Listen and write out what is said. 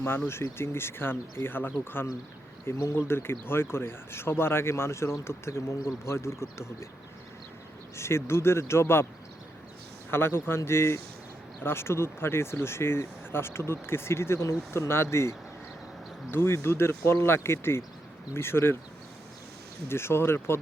মানুষ এই Genghis Khan, এই হালাকু খান, এই মঙ্গলদেরকে ভয় করে। সবার আগে মানুষের অন্তর থেকে মঙ্গল ভয় দূর করতে হবে। সে দুধের জবাব হালাকু খান যে রাষ্ট্রদূত পাঠিয়েছিল, সেই রাষ্ট্রদূতকে চিঠিতে কোনো উত্তর না দিয়ে দুই দুধের কল্লা কেটে মিশরের যে শহরের পথ।